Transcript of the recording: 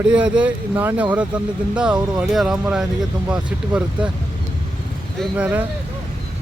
ಪಡೆಯದೆ ಈ ನಾಣ್ಯ ಹೊರತಂದದಿಂದ ಅವರು ಅಳಿಯ ರಾಮರಾಯನಿಗೆ ತುಂಬ ಸಿಟ್ಟು ಬರುತ್ತೆ ಇದ್ರ ಮೇಲೆ.